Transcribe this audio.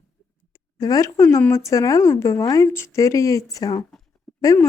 Зверху на моцарелу вбиваємо 4 яйця. Ви